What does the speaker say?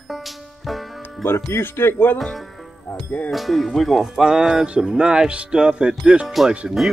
But if you stick with us, I guarantee you we're gonna find some nice stuff at this place, and you